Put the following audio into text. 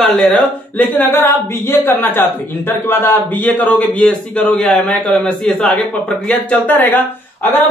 ले रहे हो, लेकिन अगर आप बीए करना चाहते हो, इंटर के बाद आप बीए करोगे, बीएससी करोगे, एमए करोगे, एमएससी, ऐसा आगे प्रक्रिया चलता रहेगा। अगर आप